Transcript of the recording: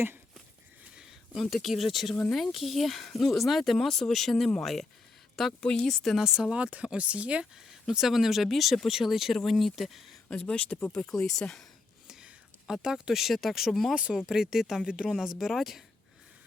Он такі вже червоненькі є. Ну, знаєте, масово ще немає. Так поїсти на салат ось є. Ну, це вони вже більше почали червоніти. Ось, бачите, попеклися. А так, то ще так, щоб масово прийти там відро назбирати.